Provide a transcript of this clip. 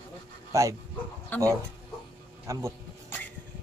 5, 4, ambot.